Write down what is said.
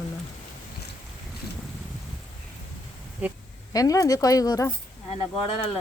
ఎన్లుంది కొయ్యగూర? ఆయన గోడలలో.